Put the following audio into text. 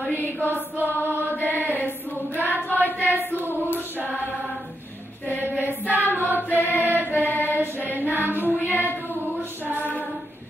Gospode, sluga tvoj te sluša, tebe, samo tebe, žena mu je duša.